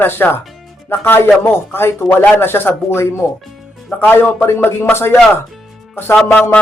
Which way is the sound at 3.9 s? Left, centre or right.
Left.